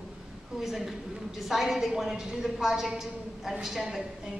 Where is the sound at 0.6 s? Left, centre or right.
Centre.